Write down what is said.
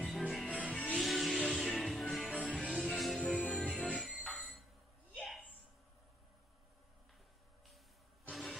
Yes!